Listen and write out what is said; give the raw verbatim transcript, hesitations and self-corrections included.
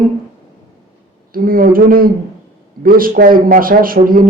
তুমি ওজনেই বেশ কয়েক মাসা সরিয়ে।